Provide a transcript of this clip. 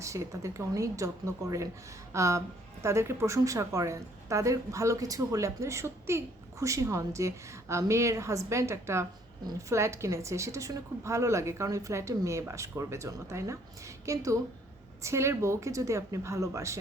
আসে, তাদেরকে অনেক যত্ন করেন, তাদেরকে প্রশংসা করেন, তাদের ভালো কিছু হলে আপনি সত্যি খুশি হন যে মেয়ের হাজব্যান্ড একটা ফ্ল্যাট কিনেছে, সেটা শুনে খুব ভালো লাগে, কারণ ওই ফ্ল্যাটে মেয়ে বাস করবে জন্য, তাই না? কিন্তু ছেলের বউকে যদি আপনি ভালোবাসেন।